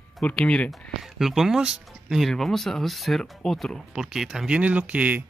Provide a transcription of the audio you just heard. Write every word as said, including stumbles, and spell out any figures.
Porque miren, lo podemos... Miren, vamos a hacer otro, porque también es lo que...